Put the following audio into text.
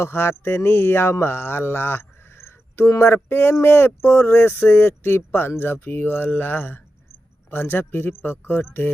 হাতে নিয়া মালা, তোমার প্রেমে পড়েছে একটি পাঞ্জাবিওয়ালা, পাঞ্জাবির পকেটে।